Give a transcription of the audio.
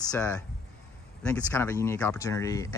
I think it's kind of a unique opportunity.